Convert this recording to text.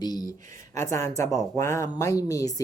ดี อาจารย์จะบอกว่าไม่มี